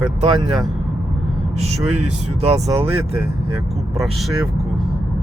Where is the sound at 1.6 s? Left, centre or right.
Right.